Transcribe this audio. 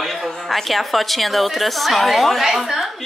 Aqui é a fotinha da ultrassom.